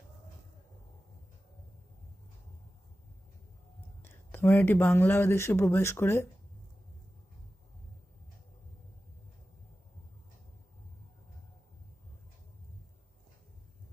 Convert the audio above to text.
তারপরে এটি বাংলাদেশে প্রবেশ করে।